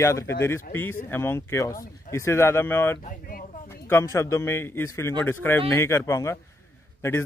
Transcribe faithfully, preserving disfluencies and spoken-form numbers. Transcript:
याद रखें, there is peace among chaos. इससे ज़्यादा मैं और कम शब्दों में इस फीलिंग को डिस्क्राइब नहीं कर पाऊंगा। That is.